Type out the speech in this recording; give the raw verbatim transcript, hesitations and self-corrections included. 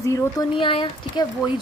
Zero तो नहीं आया, ठीक है, वही।